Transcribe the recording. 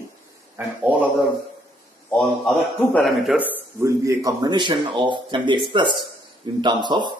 And all other two parameters will be a combination of, can be expressed in terms of